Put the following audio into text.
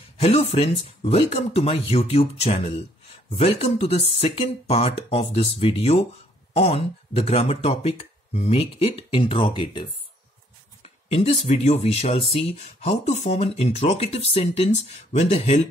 Hello friends, welcome to my YouTube channel. Welcome to the second part of this video on the grammar topic, Make It Interrogative. In this video, we shall see how to form an interrogative sentence when the help